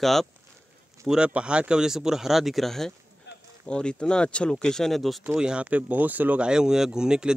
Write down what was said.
आप, पूरा पहाड़ की वजह से पूरा हरा दिख रहा है और इतना अच्छा लोकेशन है दोस्तों। यहाँ पे बहुत से लोग आए हुए हैं घूमने के लिए।